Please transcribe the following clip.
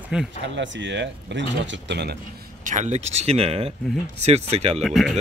Kallasiga birinchi очередь da mana. Kalla kichkina, сердце kalla bo'ladi.